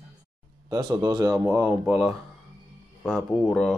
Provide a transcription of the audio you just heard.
Tässä on tosiaan mun aamupala. Vähän puuroa.